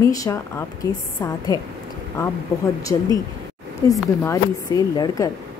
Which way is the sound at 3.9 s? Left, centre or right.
Centre.